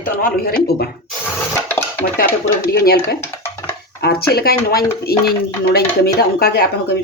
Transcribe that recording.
ᱱᱤᱛᱚᱜ ᱱᱚᱣᱟ ᱞᱩᱭᱦᱟᱹ ᱨᱤᱧ ᱩᱵᱟ᱾ ᱢᱚᱡᱽ ᱛᱮ ᱟᱯᱮ ᱯᱩᱨᱟᱹ ᱵᱷᱤᱰᱤᱭᱳ ᱧᱮᱞ ᱯᱮ᱾ ᱟᱨ ᱪᱮᱫ ᱞᱮᱠᱟ ᱱᱚᱣᱟ ᱤᱧ ᱱᱚᱰᱮᱧ ᱠᱟᱹᱢᱤᱭᱮᱫᱟ, ᱚᱱᱠᱟ ᱜᱮ ᱟᱯᱮ ᱦᱚᱸ ᱠᱟᱹᱢᱤ᱾